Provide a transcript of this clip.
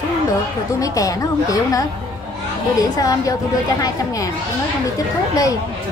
Không được, rồi tôi mới kè nó không chịu nữa. Tôi điện xe ôm vô tôi đưa cho 200 ngàn, tôi nói con đi chích thuốc đi.